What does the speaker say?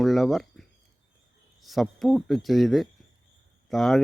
ഉള്ളവർ സപ്പോർട്ട് ചെയ്ത് താഴെ.